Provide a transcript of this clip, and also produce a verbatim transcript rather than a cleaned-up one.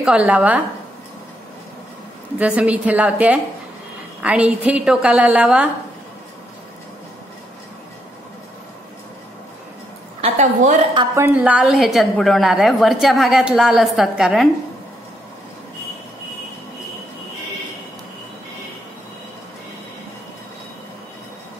Call लावा, जसं मी इथे लावते आहे, आणि इथेही टोकाला लावा. आता वर आपण लाल ह्याच्यात बुडवणार आहे, वरच्या भागात लाल असतात कारण.